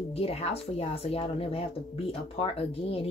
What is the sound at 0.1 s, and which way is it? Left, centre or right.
Speech, left.